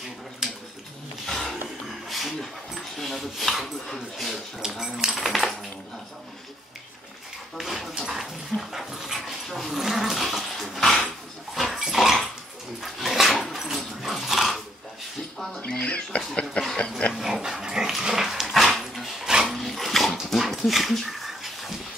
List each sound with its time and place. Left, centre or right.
0.4 s a sound: centre
1.2 s a sound: centre
2.0 s rub: centre
3.8 s speech: centre
4.6 s speech: centre
7.5 s speech: centre
10.8 s dog: centre
11.5 s dog: centre
15.6 s speech: left
17.1 s dog: centre
18.5 s dog: centre
19.2 s dog: centre
19.5 s dog: centre